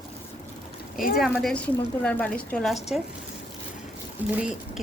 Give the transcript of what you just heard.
এই যে আমাদের শিমুল তুলার বালিশ চলে আসছে। বুড়ি।